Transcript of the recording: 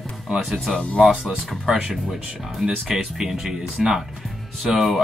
Unless it's a lossless compression, which in this case PNG is not. So